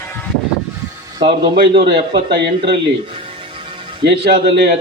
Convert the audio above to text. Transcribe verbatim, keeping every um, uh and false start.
ಸಾವಿರದ ಒಂಬೈನೂರ ಎಪ್ಪತ್ತ ಎಂಟರಲ್ಲಿ ಏಷ್ಯಾದಲ್ಲೇ.